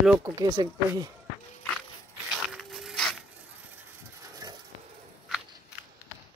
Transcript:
लोग को कह सकते हैं।